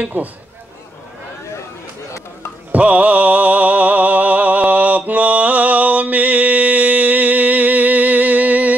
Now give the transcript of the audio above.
Паднал ми.